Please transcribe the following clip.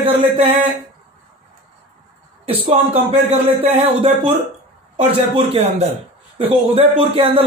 कर लेते हैं, इसको हम कंपेयर कर लेते हैं उदयपुर और जयपुर के अंदर। देखो उदयपुर के अंदर।